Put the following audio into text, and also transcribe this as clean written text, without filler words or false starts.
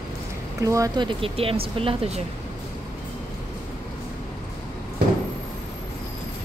Keluar tu ada KTM sebelah tu je.